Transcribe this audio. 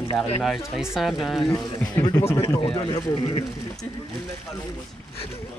L'arrimage très simple, hein.